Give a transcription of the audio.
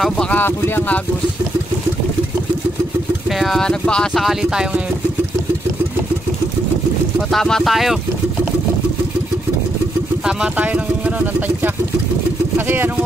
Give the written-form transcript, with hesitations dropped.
Baka huli ang agos. Kaya nagbaka sakali tayo ngayon. O tama tayo. Tama tayo ng ano, ng tansya. Kasi anong